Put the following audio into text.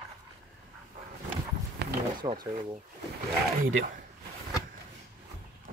Yeah, I smell terrible. Yeah, you do.